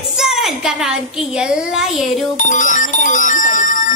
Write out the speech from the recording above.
കാരണം അവർക്ക് എല്ലാ എരിവ് പുളി അങ്ങനത്തെ എല്ലാവരും പഠിക്കും.